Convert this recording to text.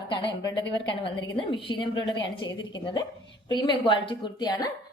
Embroidery വർക്കാണ് വന്നിരിക്കുന്നത്. Machine embroidery ആണ് ചെയ്തിരിക്കുന്നത്. പ്രീമിയം ക്വാളിറ്റി കുർത്തിയാണ്.